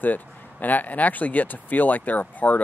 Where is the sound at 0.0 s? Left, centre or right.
Left.